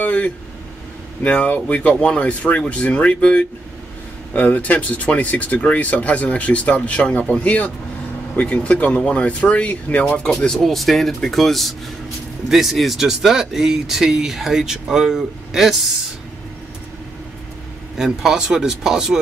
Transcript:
Now we've got 103, which is in reboot. The temps is 26 degrees, so it hasn't actually started showing up on here. We can click on the 103. Now I've got this all standard because this is just that, ETHOS, and password is password.